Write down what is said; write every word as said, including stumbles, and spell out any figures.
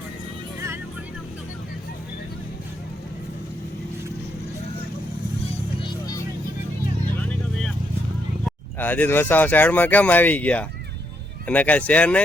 અજીત વસાવા સાઈડમાં કેમ આવી ગયા? અને કઈ છે નહીં.